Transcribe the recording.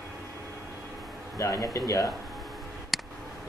Rồi nhấp chính giữa.